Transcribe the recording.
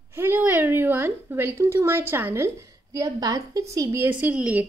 Hello everyone, welcome to my channel. We are back with CBSE.